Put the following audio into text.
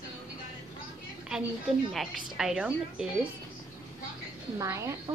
And the next item is my